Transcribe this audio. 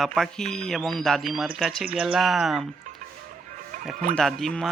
পাখি এবং দাদিমার কাছে গেলাম। এখন দাদিমা।